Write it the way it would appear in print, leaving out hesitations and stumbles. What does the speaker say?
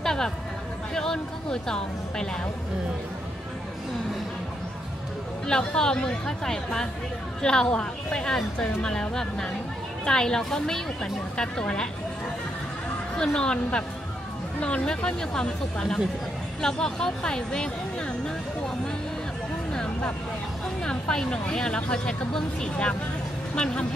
แต่แบบพี่อ้นก็คือจองไปแล้ว อืม แล้วพอมึงเข้าใจปะเราอะไปอ่านเจอมาแล้วแบบนั้น ใจเราก็ไม่อยู่กับเนื้อกับตัวแล้ว คือนอนแบบ นอนไม่ค่อยมีความสุขอะแล้วพอเข้าไปเว้ยห้องน้ำน่ากลัวมาก ห้องน้ำแบบห้องน้ำไฟน้อยอะแล้วเขาใช้กระเบื้องสีดำมันทำให้